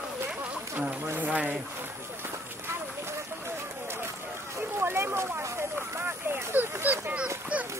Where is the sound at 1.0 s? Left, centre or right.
Right.